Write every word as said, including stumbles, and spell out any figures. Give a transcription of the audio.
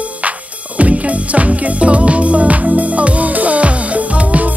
We can talk it over, over, over.